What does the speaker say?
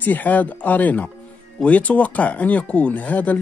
اتحاد أرينا. ويتوقع أن يكون هذا.